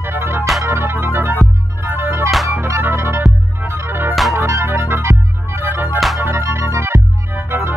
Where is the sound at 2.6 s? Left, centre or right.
Right.